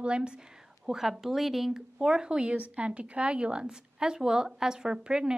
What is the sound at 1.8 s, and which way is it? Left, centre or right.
Speech, centre.